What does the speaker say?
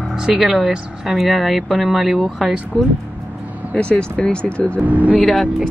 Sí que lo es. O sea, mirad, ahí pone Malibu High School. Es este el instituto. Mirad,